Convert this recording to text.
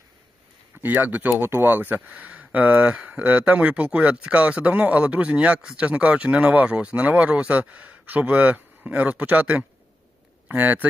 І як до цього готувалися. Темою пилку я цікавився давно, але, друзі, ніяк, чесно кажучи, не наважувався. Не наважувався, щоб розпочати цей.